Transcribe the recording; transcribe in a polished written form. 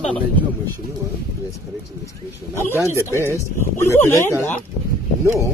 Unajua mheshimiwa, you escalating the situation. I've I'm not done the best. Ulikuwa unaenda? No.